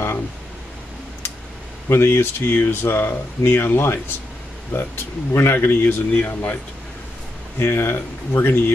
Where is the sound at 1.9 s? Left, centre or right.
Left.